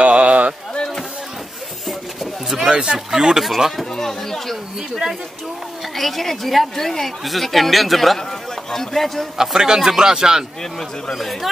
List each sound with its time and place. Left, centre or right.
0.0 s a sound: right
2.5 s speech: right
3.4 s speech: centre
3.9 s a sound: centre
5.9 s speech: centre
9.4 s speech: centre
10.6 s speech: centre
11.1 s speech: centre